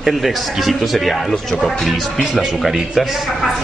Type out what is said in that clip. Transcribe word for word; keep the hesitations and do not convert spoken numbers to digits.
El exquisito cereal, los Choco Krispis, las Azucaritas.